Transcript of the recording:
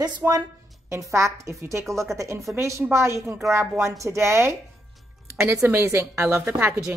This one, in fact, if you take a look at the information bar, you can grab one today. And it's amazing. I love the packaging.